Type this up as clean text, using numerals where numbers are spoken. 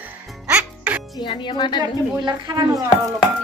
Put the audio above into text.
Broiler খাবা নোৱাৰো অলপ।